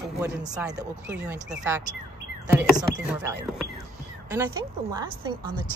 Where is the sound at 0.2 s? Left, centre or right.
Centre.